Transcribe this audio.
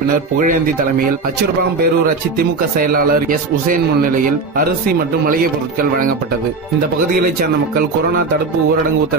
புகழேந்தி தலைமையில் அச்சரப்பாக்கம் பேரூராட்சி திமுக செயலாளர் எஸ் உசேன் முன்னிலையில் அரிசி மற்றும் மளிகைப் பொருட்கள் வழங்கப்பட்டது. இந்த பகுதிகளைச் சேர்ந்த மக்கள் கொரோனா தடுப்பு ஊரடங்கு உத்தரவை